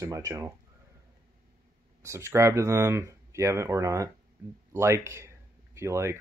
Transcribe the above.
To my channel. Subscribe to them if you haven't or not. Like if you like.